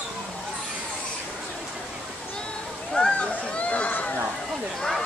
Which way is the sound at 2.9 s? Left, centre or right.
Centre.